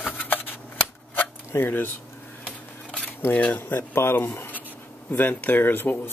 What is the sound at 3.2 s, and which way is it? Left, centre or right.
Speech, left.